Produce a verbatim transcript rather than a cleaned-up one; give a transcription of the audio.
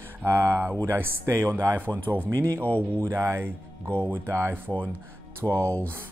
Uh, would I stay on the iPhone twelve mini or would I go with the iPhone twelve?